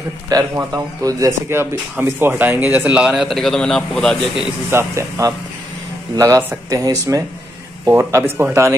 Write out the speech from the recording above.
Tyre घुमाता हूँ। तो जैसे कि अब हम इसको हटाएंगे, जैसे लगाने का तरीका तो मैंने आपको बता दिया कि इस हिसाब से आप लगा सकते हैं इसमें। और अब इसको हटाने।